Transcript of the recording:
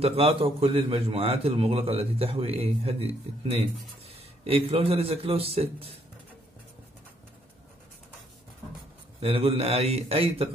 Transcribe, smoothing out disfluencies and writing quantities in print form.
تقاطع كل المجموعات المغلقة التي تحوي A. هذه اثنين. A closure is a closed set، لأن قلنا أي.